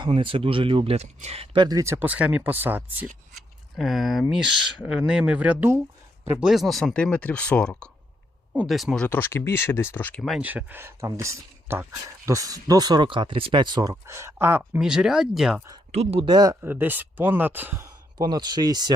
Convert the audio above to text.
Вони це дуже люблять. Тепер дивіться по схемі посадці. Між ними в ряду приблизно сантиметрів 40. Ну, десь може трошки більше, десь трошки менше, там десь так, до 40, 35-40. А міжряддя тут буде десь понад 60.